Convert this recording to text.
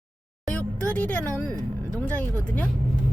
어육뜰이라는 농장이거든요.